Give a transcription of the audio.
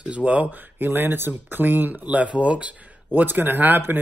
As well. He landed some clean left hooks. What's going to happen